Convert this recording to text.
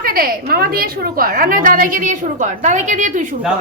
দে, মামা দিয়ে শুরু কর, আর নয় দাদাকে দিয়ে শুরু কর, দাদাকে দিয়ে তুই শুরু কর।